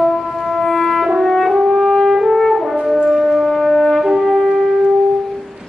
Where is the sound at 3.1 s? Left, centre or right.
Centre.